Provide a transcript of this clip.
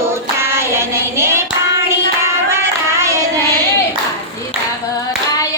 થાય નહીં ને પાણી ભરાય નહીં. વાસીદા ભરાય.